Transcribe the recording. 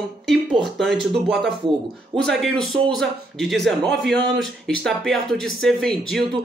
Importante do Botafogo. O zagueiro Souza, de 19 anos, está perto de ser vendido.